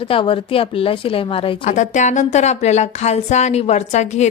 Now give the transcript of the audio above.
त्यावरती आपल्याला शिलाई मारायची. आता त्यानंतर आपल्याला खालचा आणि वरचा घेर.